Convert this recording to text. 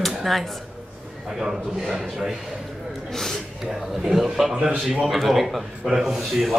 Nice. I got on a double-decker train. Yeah. I've never seen one before. When I come to see it.